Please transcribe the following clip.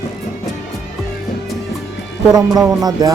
పురంలో ఉన్న.